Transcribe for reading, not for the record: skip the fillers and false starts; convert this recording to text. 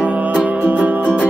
(no speech)